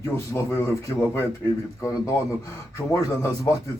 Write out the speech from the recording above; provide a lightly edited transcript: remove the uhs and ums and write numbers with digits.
Зловили в кілометрі від кордону, що можна назвати.